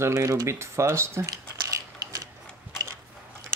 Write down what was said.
A little bit faster.